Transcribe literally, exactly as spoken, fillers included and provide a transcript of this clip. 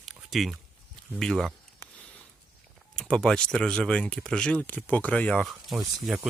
В тінь. Біла. Побачите рожевенькі прожилки по краях. Ось як.